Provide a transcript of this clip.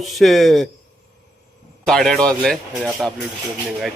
8:30 वाजले आणि आता आपल्या ड्युटीवर निघायचं.